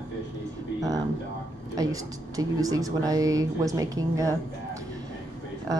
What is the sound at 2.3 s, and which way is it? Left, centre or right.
Speech, centre.